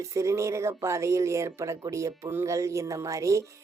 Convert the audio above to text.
சிறுநீரக பாதையில் ஏற்படக்கூடிய புண்கள், இந்த மாதிரி.